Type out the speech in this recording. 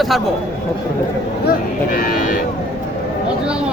ছাড়বো। 70। দেখেন।